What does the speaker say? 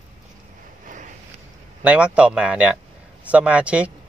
ในวรรคต่อมาเนี่ยสมาชิก